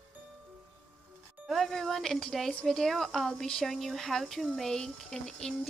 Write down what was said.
Hello everyone, in today's video I'll be showing you how to make an